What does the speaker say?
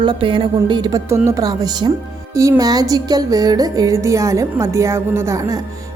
പേന കൊണ്ട് 21 പ്രാവശ്യം ഈ മാജിക്കൽ വേർഡ് എഴുതിയാലും മതിയാകുന്നതാണ്.